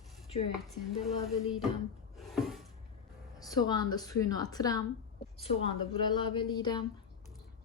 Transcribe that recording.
Göyərtini də əlavə eləyirəm. Soğanın da suyunu atıram. Soğanı da bura əlavə eləyirəm.